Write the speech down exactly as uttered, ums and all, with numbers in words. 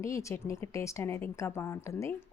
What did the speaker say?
ఈ చట్నీకి టేస్ట్ అనేది ఇంకా బాగుంటుంది.